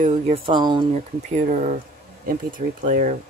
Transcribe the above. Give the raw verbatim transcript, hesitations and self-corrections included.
Your phone, your computer, M P three player,